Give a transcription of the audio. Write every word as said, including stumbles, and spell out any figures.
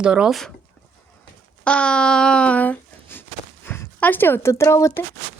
Здоров. А, а що ви тут робите?